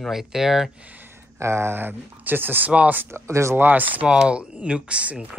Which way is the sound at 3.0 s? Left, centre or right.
Right.